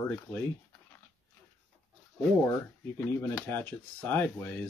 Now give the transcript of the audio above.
Vertically, or you can even attach it sideways.